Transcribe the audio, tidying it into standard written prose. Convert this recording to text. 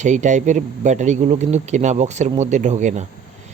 সেই টাইপের ব্যাটারিগুলো কিন্তু কেনা বক্সের মধ্যে ঢোকে না।